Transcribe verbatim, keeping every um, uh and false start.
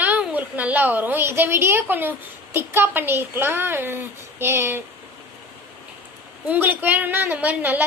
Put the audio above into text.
உங்களுக்கு நல்லா வரும். இதை விட கொஞ்சம் திக்காக பண்ணிக்கலாம். உங்களுக்கு வேணும்னா அந்த மாதிரி நல்லா.